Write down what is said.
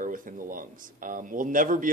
Within the lungs. We'll never be